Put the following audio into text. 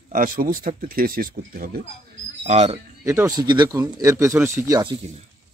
সবুজ থাকতে খেয়ে শেষ করতে হবে। আর এটাও সিকি, দেখুন এর পেছনে সিকি আছে কিনা।